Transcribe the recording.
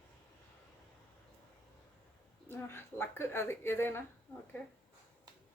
Luck అది ఏదైనా. Okay.